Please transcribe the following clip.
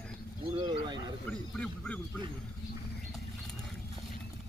3 பேர் வருவாங்க. இப்படி இப்படி இப்படி இப்படி.